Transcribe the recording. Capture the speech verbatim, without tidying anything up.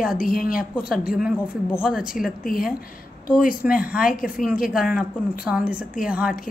आदी हैं या आपको सर्दियों में कॉफ़ी बहुत अच्छी लगती है तो इसमें हाई कैफीन के कारण आपको नुकसान दे सकती है हार्ट के।